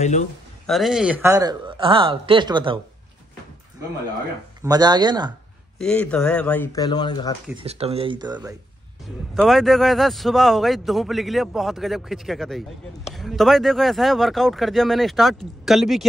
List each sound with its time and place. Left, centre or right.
0.0 s speech: left
0.7 s speech: centre
4.6 s speech: centre
5.8 s a man's voice: centre
7.5 s speech: centre
9.3 s a man's voice: centre